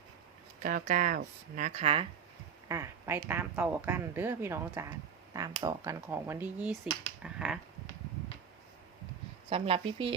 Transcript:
99 นะคะ อ่ะไปตามต่อกันเด้อพี่น้องจ๋าตามต่อกันของวันที่ 20 นะคะ สำหรับพี่ๆ